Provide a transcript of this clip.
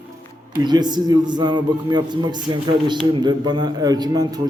Ücretsiz yıldızname bakımı yaptırmak isteyen kardeşlerim de bana Ercüment Hoca.